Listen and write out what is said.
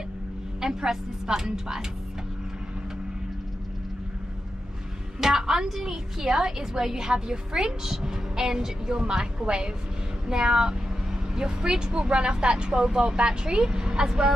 And press this button twice. Now underneath here is where you have your fridge and your microwave. Now your fridge will run off that 12-volt battery as well.